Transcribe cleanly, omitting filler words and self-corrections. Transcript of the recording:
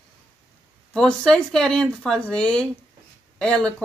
Vocês querendo fazer ela.